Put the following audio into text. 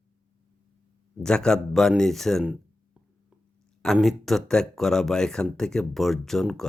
জাকাত বানিয়েছেন আমিত্ব ত্যাগ করা বা এখান থেকে বর্জন করা।